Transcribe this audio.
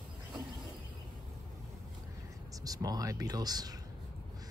Some small hive beetles.